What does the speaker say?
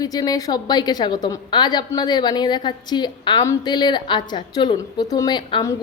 কিচেনে সবাইকে স্বাগতম। আজ আপনাদের বানিয়ে দেখাচ্ছি আম তেলের আচার। চলুন প্রথমে।